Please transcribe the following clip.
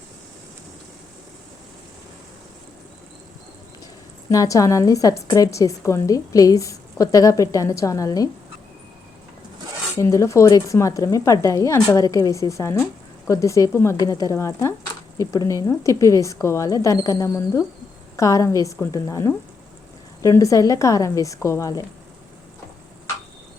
నా ఛానల్ని సబ్స్క్రైబ్ చేసుకోండి ప్లీజ్. కొత్తగా పెట్టాను ఛానల్ని. ఇందులో 4 ఎగ్స్ మాత్రమే పడ్డాయి, అంతవరకే వేసేసాను. కొద్దిసేపు మగ్గిన తర్వాత ఇప్పుడు నేను తిప్పి వేసుకోవాలి. దానికన్నా ముందు కారం వేసుకుంటున్నాను. 2 సైడ్ల కారం వేసుకోవాలి.